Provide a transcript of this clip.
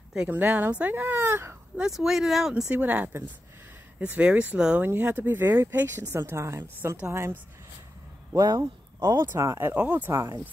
Take them down. I was like, let's wait it out and see what happens. It's very slow, and you have to be very patient sometimes. Sometimes, well, at all times.